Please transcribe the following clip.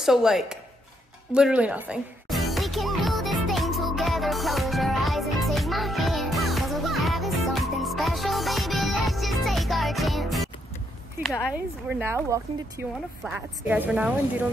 So like, literally nothing. We can do this thing together. Close your eyes and take my hand. 'Cause what we have is something special, baby. Let's just take our chance. Hey guys, we're now walking to Tijuana Flats. Hey guys, we're now in Doodle.